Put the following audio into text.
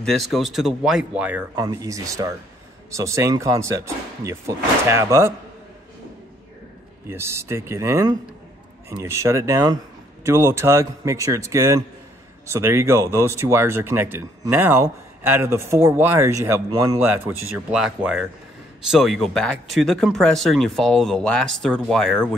This goes to the white wire on the EasyStart. So same concept. You flip the tab up, you stick it in, and you shut it down. Do a little tug, make sure it's good. So there you go, those two wires are connected. Now, out of the four wires, you have one left, which is your black wire. So you go back to the compressor and you follow the last third wire, which